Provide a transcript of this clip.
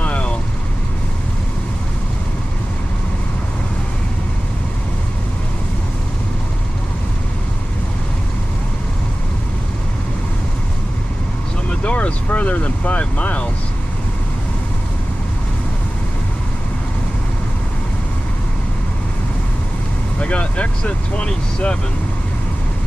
Mile. So Medora's further than 5 miles. I got exit 27.